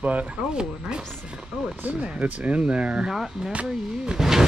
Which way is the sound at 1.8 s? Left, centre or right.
Right.